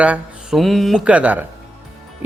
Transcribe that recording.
ಸುಮ್ಮಕದಾರ.